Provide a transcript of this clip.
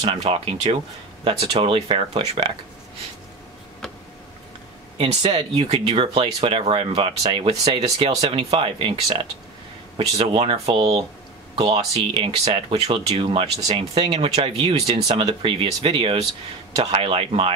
I'm talking to, that's a totally fair pushback. Instead, you could replace whatever I'm about to say with, say, the Scale 75 ink set, which is a wonderful glossy ink set which will do much the same thing and which I've used in some of the previous videos to highlight my